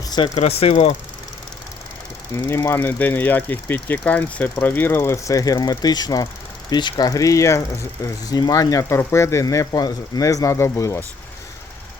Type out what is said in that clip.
Все красиво, нема ніде ніяких підтікань, все провірили, все герметично, пічка гріє, знімання торпеди не знадобилось.